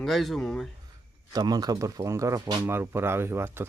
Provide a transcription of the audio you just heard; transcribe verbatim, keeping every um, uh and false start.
મંગાવીશું mummy. તમને ખબર, phone કરો, ફોન મારા ઉપર આવે છે વાત તો.